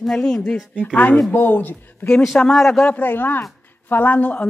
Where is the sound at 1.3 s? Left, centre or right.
Left.